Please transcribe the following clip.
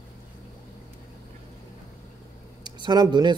사람 눈에.